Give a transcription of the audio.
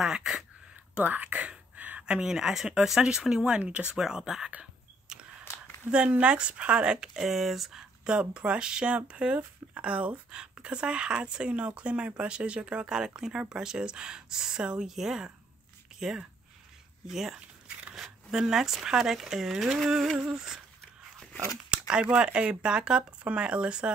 Black. Black. I mean, at Century 21, you just wear all black. The next product is the brush shampoo from e.l.f. because I had to, you know, clean my brushes. Your girl gotta clean her brushes. So yeah. The next product is, I bought a backup for my Alyssa.